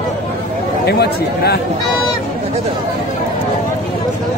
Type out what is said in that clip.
ହେମଛି ନା।